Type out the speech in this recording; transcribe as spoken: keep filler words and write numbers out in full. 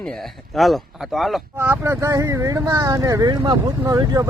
હાલો. હા તો હાલો. આપણે જઈ વીણમાં અને વીણમાં ભૂતનો વિડીયો.